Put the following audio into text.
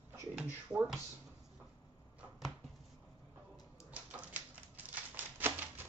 Jaden Schwartz.